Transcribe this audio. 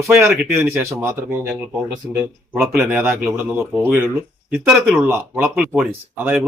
FIR കിട്ടിയതിന് ശേഷം മാത്രമേ ഞങ്ങൾ കോൺഗ്രസിന്റെ വിളപ്പിലെ നേതാക്കൾ ഇവിടെ നിന്ന് പോവുകയുള്ളൂ. ഇത്തരത്തിലുള്ള വിളപ്പിൽ പോലീസ്, അതായത്